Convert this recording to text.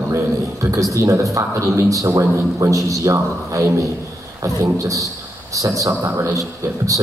Really, because the fact that he meets her when she's young, Amy, I think just sets up that relationship so.